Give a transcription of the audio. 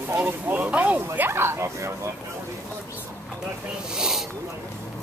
Oh, yeah.